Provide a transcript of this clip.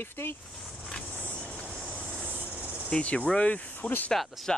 Safety. Here's your roof. We'll just start this up.